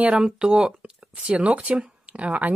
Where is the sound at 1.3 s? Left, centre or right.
Right.